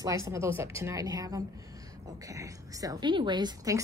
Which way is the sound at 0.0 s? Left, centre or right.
Centre.